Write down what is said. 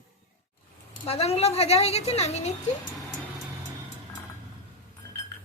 বাদামগুলো ভাজা হয়ে গেছে, নামিয়ে নিচ্ছি।